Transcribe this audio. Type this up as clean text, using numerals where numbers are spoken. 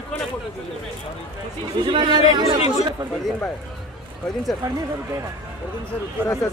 Fardeen भाई, Fardeen sir, Fardeen sir.